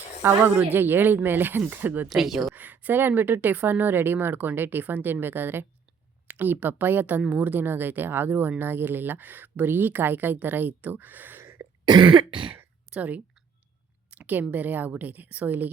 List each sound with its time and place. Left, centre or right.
0.2 s a woman's voice: right
0.7 s speech: right
2.0 s speech: centre
2.6 s speech: right
11.9 s cough: right
12.9 s speech: right
14.2 s a sound: right
14.5 s speech: right